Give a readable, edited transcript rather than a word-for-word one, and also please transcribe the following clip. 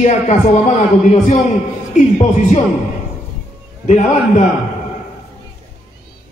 Casahuamán. A continuación, imposición de la banda.